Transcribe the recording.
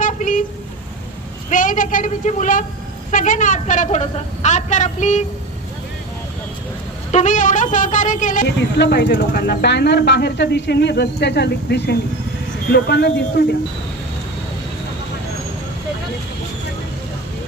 Please. वेद अकॅडमीची मुलं सगळ्यांना आत करा, थोडस आत करा प्लीज. तुम्ही एवढं सहकार्य केलं. हे दिसलं पाहिजे लोकांना. बॅनर बाहेरच्या दिशेने, रस्त्याच्या दिशेने लोकांना दिसू द्या.